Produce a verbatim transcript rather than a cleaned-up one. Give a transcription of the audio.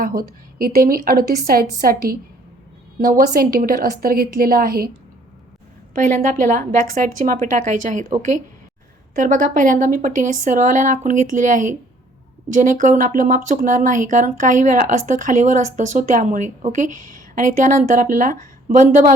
आहोत. इथे मी अडतीस साईजसाठी नव्वद सेंटीमीटर अस्तर घेतलेलं आहे. पहिल्यांदा आपल्याला बॅक साईडची मापे टाकायची आहेत. ओके, तर बघा, पहिल्यांदा मी पट्टीने सरळ लाईन आखून घेतलेली आहे, जेणेकरून आपलं माप चुकणार नाही, कारण काही वेळा अस्तर खालीवर असतं, सो त्यामुळे. ओके, आणि त्यानंतर आपल्याला बंद बाजू.